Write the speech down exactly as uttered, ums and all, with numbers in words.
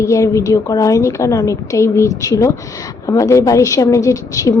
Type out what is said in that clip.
গিয়ে আর ভিডিও করা হয়নি, কারণ অনেকটাই ভিড় ছিল। আমাদের বাড়ির সামনে যে শিব।